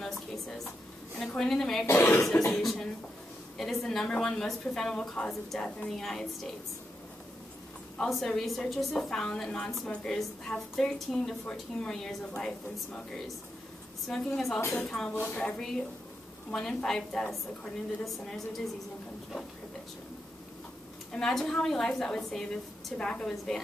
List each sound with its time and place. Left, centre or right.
0.0 s a sound: centre
1.1 s a woman's voice: centre
8.0 s a woman's voice: centre
15.1 s a woman's voice: left
15.4 s a woman's voice: centre
21.1 s speech: centre